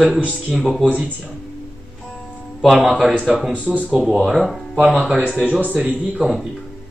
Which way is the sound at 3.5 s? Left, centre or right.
Right.